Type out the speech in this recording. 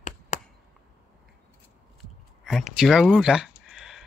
Hein, tu vas où, là?